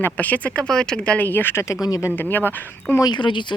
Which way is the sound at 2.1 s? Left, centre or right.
Left.